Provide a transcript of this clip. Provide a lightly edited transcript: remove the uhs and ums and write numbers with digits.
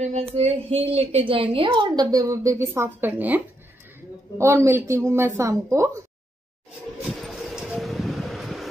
में से ही लेके जाएंगे और डब्बे वब्बे भी साफ करने हैं। और मिलती हूँ मैं शाम को।